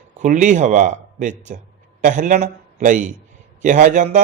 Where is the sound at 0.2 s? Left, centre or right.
Right.